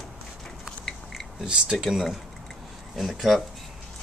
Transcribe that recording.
They just stick in the cup.